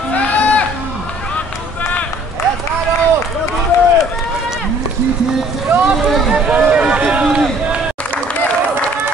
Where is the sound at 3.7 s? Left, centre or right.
Left.